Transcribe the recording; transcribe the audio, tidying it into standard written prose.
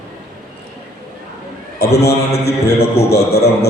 అభిమానానికి ప్రేమకు ఒక ధర ఉండదు.